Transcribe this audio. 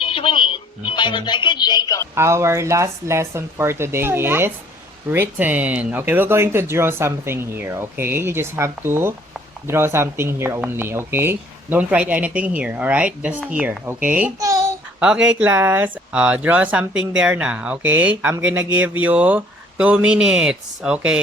Swinging by Rebecca J. Our last lesson for today is written. Okay, we're going to draw something here, okay? You just have to draw something here only, okay? Don't write anything here, alright? Just here, okay? Okay. Okay, class. Draw something there na, okay? I'm gonna give you 2 minutes, okay?